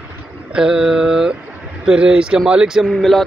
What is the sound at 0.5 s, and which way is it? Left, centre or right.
Speech, centre.